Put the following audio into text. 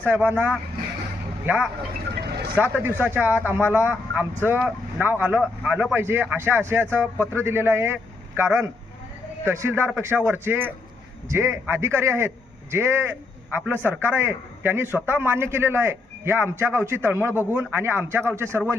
साहेबांना ह्या 7 दिवसाच्या आत आम्हाला आमचं नाव आलं आलं पाहिजे अशा आशयाचं पत्र दिलेलं आहे. कारण तहसीलदारपेक्षा वरचे जे अधिकारी आहेत, जे आपलं सरकार आहे, त्यांनी स्वतः मान्य केलेलं आहे. या आमच्या गावची तळमळ बघून आणि आमच्या गावचे सर्व.